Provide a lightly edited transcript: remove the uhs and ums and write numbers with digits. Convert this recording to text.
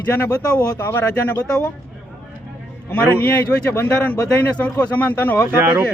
બીજાને બતાવો તો આવા રાજાને બતાવો. અમારે ન્યાય જોઈ છે. બંધારણ બધાને સરખો સમાનતાનો હક આપે છે.